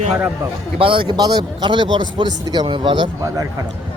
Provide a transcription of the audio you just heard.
খারাপ বাবা। কি বাজার কাঁঠালের পরিস্থিতি কেমন বাজার? বাজার খারাপ।